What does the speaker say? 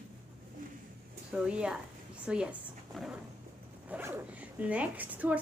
So yeah, so yes. Next थोड़ा।